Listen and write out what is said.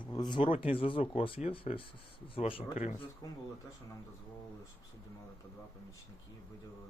Зворотній зв'язок у вас є з вашим керівництвом? Зворотнім зв'язком було те, що нам дозволили, щоб судді мали по два помічники, виділили.